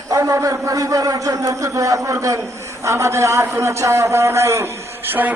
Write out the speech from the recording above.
আমাদের পরিবারের জন্য একটু দোয়া করবেন। আমাদের আর কোনো চাওয়া পাওয়া নাই। শরীফ।